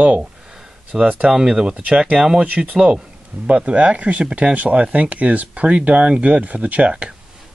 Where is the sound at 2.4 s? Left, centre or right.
Right.